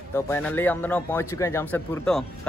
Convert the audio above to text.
तो फाइनली हम दोनों पहुंच चुके हैं जमशेदपुर। तो।